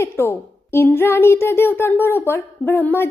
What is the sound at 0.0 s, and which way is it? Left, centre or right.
A woman's voice, left.